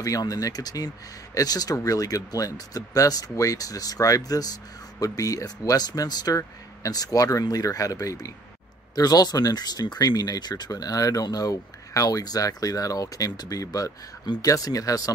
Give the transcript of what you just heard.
Heavy on the nicotine. It's just a really good blend. The best way to describe this would be if Westminster and Squadron Leader had a baby. There's also an interesting creamy nature to it, and I don't know how exactly that all came to be, but I'm guessing it has